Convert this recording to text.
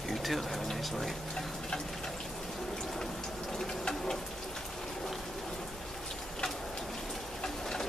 You too. Have a nice night.